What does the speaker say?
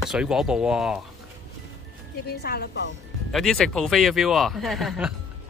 水果部喎，呢邊沙律部。有啲食 buffet 嘅 feel 喎。